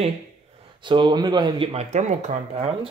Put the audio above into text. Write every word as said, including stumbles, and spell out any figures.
So I'm gonna go ahead and get my thermal compound.